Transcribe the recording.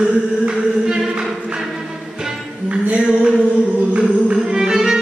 Ne olur.